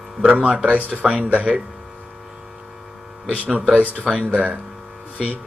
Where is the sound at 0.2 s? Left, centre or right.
Right.